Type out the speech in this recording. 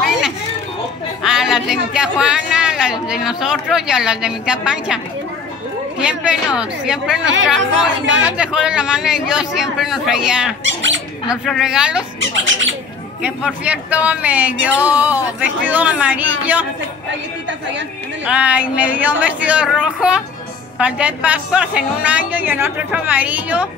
A las de mi tía Juana, a las de nosotros y a las de mi tía Pancha. Siempre nos trajo y no nos dejó de la mano de Dios, siempre nos traía nuestros regalos. Que por cierto me dio vestido amarillo. Ay, me dio un vestido rojo para el día de Pascuas en un año y en otro amarillo.